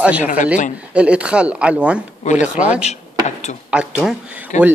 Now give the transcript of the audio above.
إيش نخلي؟ الإدخال على ال1 والإخراج على ال two. على ال two.